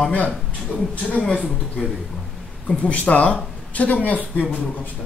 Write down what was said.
하면 최대 공약수부터 구해야 되겠구나. 그럼 봅시다. 최대 공약수 구해보도록 합시다.